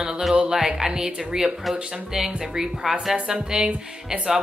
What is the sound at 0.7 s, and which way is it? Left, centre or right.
A woman's voice, centre.